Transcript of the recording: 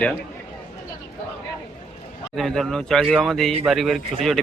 मित्रांनो, चाळीसगावमध्ये बारीक बारीक छोटे छोटे.